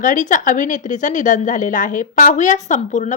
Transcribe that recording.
आघाडीच्या अभिनेत्रीचं निधन झालेलं आहे. पाहूया संपूर्ण.